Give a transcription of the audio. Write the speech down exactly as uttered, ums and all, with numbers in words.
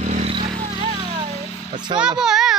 अच्छा वाला।